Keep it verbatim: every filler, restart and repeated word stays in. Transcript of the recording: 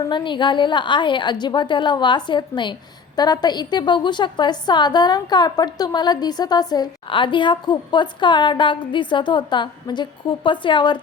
निघालेला आहे, अजिबात याला वास येत नाही. तर आता इथे बघू शकताय, साधारण काळपट तुम्हाला दिसत असेल. आधी हा खूपच काळा डाग दिसत होता, म्हणजे खूपच यावर.